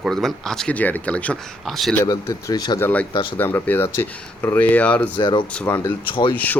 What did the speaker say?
করে দেবেন। আজকে যে ID collection 80 level 33,000 like, তার সাথে আমরা পেয়ে যাচ্ছি rare xerox bundle 600।